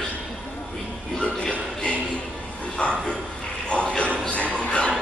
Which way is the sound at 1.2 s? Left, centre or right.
Left.